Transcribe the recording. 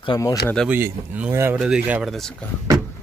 Chiqqan mashinada bu noyabr dekabrda chiqqan.